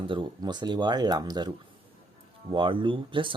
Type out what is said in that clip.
ముసలి వాళ్ళందరూ, వాళ్ళు ప్లస్.